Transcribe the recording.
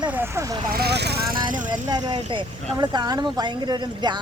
നല്ല രസമുണ്ട് കേട്ടോ അവിടെ കാണാനും എല്ലാവരുമായിട്ട് നമ്മൾ കാണുമ്പോൾ ഭയങ്കര ഒരു.